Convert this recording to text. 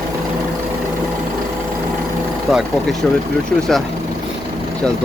Так, поки що відключуся. Зараз.